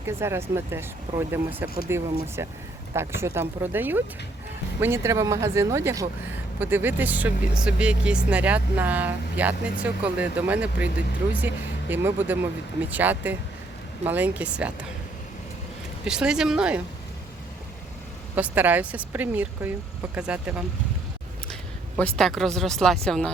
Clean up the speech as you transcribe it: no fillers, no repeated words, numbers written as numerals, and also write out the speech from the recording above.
Зараз ми теж пройдемося, подивимося, так, що там продають. Мені треба магазин одягу, подивитись собі якийсь наряд на п'ятницю, коли до мене прийдуть друзі, і ми будемо відмічати маленьке свято. Пішли зі мною. Постараюся з приміркою показати вам. Ось так розрослася в нас.